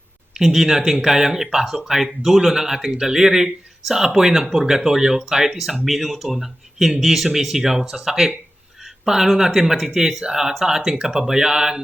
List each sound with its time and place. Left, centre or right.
0.3 s speech: centre